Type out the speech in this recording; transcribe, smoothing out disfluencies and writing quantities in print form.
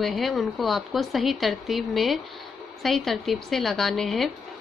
हैं उनको आपको सही तरतीब से लगाने हैं।